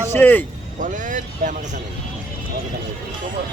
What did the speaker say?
সেই। বলেন।